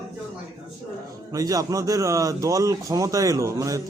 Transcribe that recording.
এই যে আপনাদের দল ক্ষমতায় এলো, মানে।